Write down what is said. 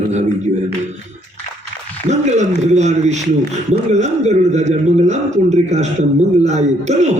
આવી ગયો એમાં. મંગલમ ભગવાન વિષ્ણુ, મંગલમ ગરુડધ્વજ, મંગલમ પુંડરીકાક્ષમ, મંગલાય તનો.